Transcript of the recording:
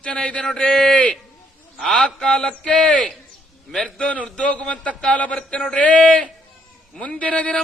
ಸೂಚನೆ ಇದೆ ನೋಡ್ರಿ. ಆ ಕಾಲಕ್ಕೆ ಮೆರ್ದೋನ್ ಉರ್ದೋಗುವಂತ ಕಾಲ ಬರುತ್ತೆ ನೋಡ್ರಿ. ಮುಂದಿನ ದಿನ.